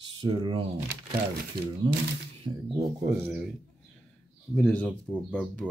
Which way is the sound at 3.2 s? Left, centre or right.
Centre.